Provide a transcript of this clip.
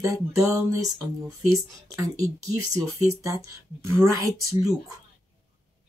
That dullness on your face, and it gives your face that bright look.